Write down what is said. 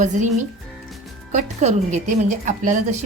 वजरी मी cut करून घेते, म्हणजे आपल्याला जशी.